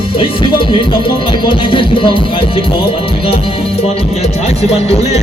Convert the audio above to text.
ไอ้สิวังเห็นดอกมองไอ้บนไอ้ใช้สิของไอ้สิขอบัตรงานบ่ต้องอย่าใช้สิมันดูแล